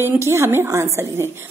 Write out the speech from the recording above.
इनके हमें आंसर लिखने।